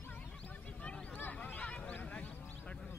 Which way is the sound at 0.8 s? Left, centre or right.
Centre.